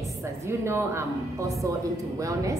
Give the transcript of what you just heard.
As you know, I'm also into wellness.